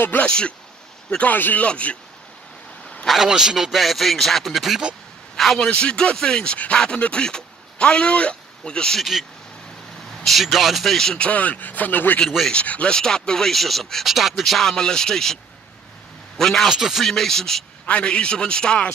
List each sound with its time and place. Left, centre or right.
0.1 s speech: left
1.1 s a man's voice: left
3.1 s a man's voice: centre
5.3 s a sound: centre
5.6 s speech: centre
10.2 s a man's voice: centre
11.1 s speech: left
12.6 s a man's voice: left
12.9 s speech: centre
14.0 s a man's voice: centre
16.3 s a man's voice: centre
16.6 s a man's voice: centre
17.0 s speech: centre
17.8 s a man's voice: left